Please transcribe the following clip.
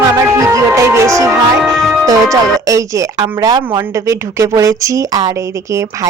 আমার ভিডিওটাই বেশি হয়। তো চলো, এই যে আমরা মণ্ডপে ঢুকে পড়েছি, আর এইদিকে ভাই।